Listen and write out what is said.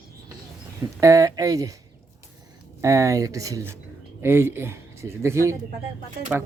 এই যে, এই একটা ছিল, এই দেখি।